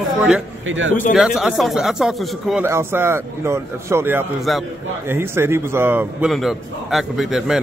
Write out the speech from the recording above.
Yeah. I talked to Shakur outside, you know, shortly after his out, and he said he was willing to activate that man.